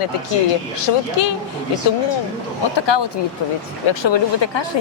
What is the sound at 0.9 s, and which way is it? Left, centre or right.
Speech, left.